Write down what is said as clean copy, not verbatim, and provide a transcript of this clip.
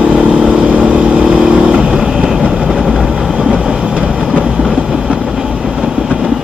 (no speech)